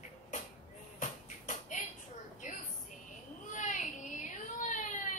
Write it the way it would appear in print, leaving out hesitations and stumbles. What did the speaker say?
Introducing Lady Lynn.